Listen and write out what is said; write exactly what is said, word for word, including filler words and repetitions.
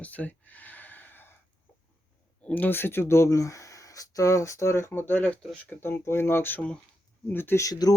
Цей. Досить удобно. В ста- старих моделях трошки там по-інакшому. дві тисячі другому.